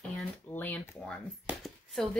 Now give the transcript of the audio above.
and landforms. So